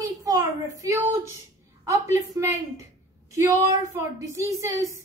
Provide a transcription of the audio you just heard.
For refuge, upliftment, cure for diseases.